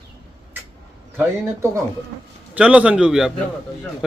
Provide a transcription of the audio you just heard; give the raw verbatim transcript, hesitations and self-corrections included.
था ही नहीं तो काम कर। चलो संजू भी आप।